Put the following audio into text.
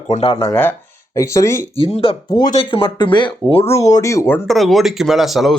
கொண்டாடினாங்க. ஆக்சுவலி இந்த பூஜைக்கு மட்டுமே 1 கோடி 1.5 கோடிக்கு மேலே செலவு.